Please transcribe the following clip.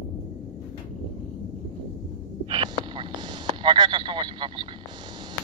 Локация 108, запуск.